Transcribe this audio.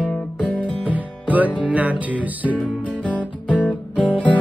But not too soon.